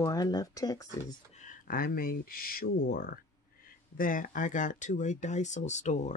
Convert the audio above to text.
I left Texas, I made sure that I got to a Daiso store.